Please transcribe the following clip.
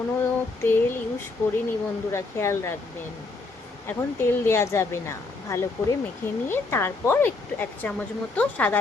কোনো তেল ইউজ করিনি বন্ধুরা, খেয়াল রাখবেন। এখন তেল দেয়া যাবে না। ভালো করে মেখে নিয়ে তারপর একটু এক চামচ মতো সাদা।